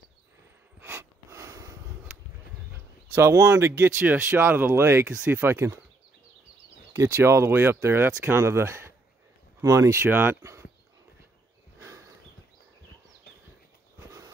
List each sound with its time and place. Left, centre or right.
0.7 s mechanisms: right
1.3 s sniff: right
3.1 s speech: right
6.9 s speech: right
9.6 s speech: right
10.4 s a sound: right
11.8 s horse: right